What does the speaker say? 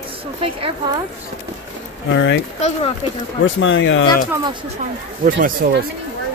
Some fake AirPods. All right. Those are my fake AirPods. Where's my That's my most one. Where's my Solos?